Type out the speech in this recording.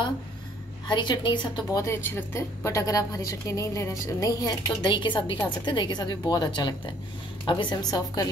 हरी चटनी के साथ तो बहुत ही अच्छे लगते हैं, बट अगर आप हरी चटनी नहीं लेना नहीं है तो दही के साथ भी खा सकते हैं, दही के साथ भी बहुत अच्छा लगता है। अब इसे हम सर्व कर।